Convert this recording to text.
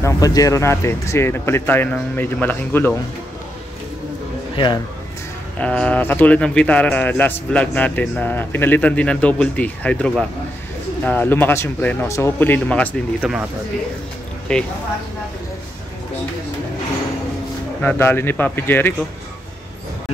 Ng Pajero natin kasi nagpalit tayo ng medyo malaking gulong. Ayan. Katulad ng Vitara last vlog natin na pinalitan din ng Double D Hydrovac. Lumakas yung preno. So hopefully lumakas din dito mga papi. Okay. Nadali ni Papi Jericho.